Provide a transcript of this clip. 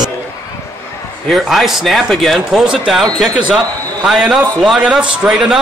Here, high snap again, pulls it down, kick is up, high enough, long enough, straight enough.